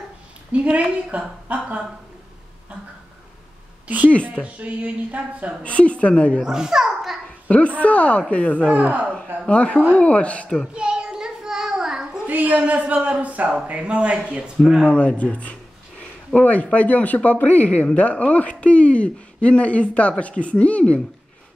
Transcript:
Не Вероника, а как? А как? Ты Систа. Считаешь, что ее не так зовут? Систа, наверное. Русалка. Русалка ее зовут. Русалка. Ах, вот что. Я ее назвала. Ты ее назвала русалкой. Молодец. Ну, молодец. Ой, пойдем еще попрыгаем, да? Ох ты! И тапочки снимем.